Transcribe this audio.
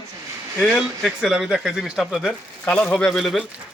L XL. আমি দেখাই জিনিসটা আপনাদের, কালার হবে অ্যাভেলেবেল।